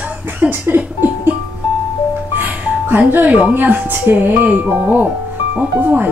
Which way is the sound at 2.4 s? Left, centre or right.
Right.